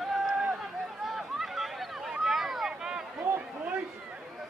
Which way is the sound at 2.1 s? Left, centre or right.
Centre.